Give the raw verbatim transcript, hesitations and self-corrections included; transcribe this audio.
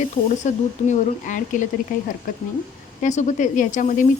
थोडंसं दूध तुम्ही वरून ॲड केलं तरी काही हरकत नाही. त्यासोबत याच्यामध्ये मी.